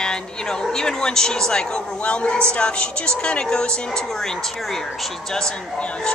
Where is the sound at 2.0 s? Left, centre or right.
Left.